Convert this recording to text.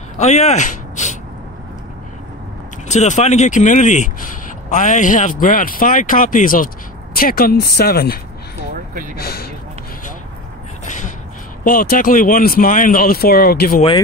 Oh yeah! To the fighting game community, I have grabbed 5 copies of Tekken 7. 4, because you're gonna use one yourself. Well, technically one's mine, the other 4 are giveaway.